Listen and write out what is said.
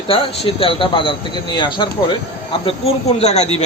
সে তেলটা বাজার থেকে নিয়ে আসার পরে আপনি কোন কোন জায়গায় দিবেন।